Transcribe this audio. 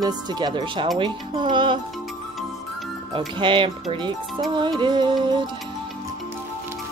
This together, shall we? Okay, I'm pretty excited.